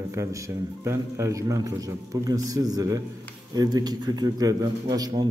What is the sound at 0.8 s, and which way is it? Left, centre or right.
A man's voice, centre.